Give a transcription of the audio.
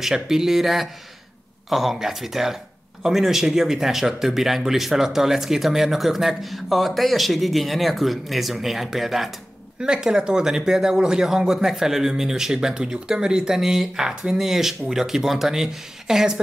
Pillére, a hangátvitel. A minőség javítása több irányból is feladta a leckét a mérnököknek, a teljesség igénye nélkül nézzünk néhány példát. Meg kellett oldani például, hogy a hangot megfelelő minőségben tudjuk tömöríteni, átvinni és újra kibontani. Ehhez